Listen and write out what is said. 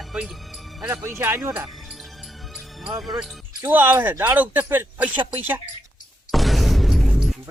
પૈસા, અરે પૈસા આલ્યો હતા. મારો પેલો ચો આવે છે દાડો ઉગતે પેલ પૈસા પૈસા.